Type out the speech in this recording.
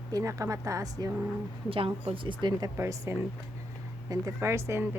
Pinakamataas yung junk foods is 20%. 20%.